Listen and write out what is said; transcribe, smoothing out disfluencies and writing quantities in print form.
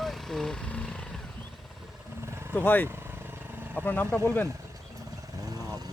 তো ভাই, আপনার নামটা বলবেন?